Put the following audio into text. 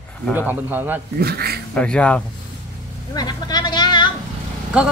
Vô phòng bình thường thôi. Rồi sao? Nhưng mà đặt camera không? Có.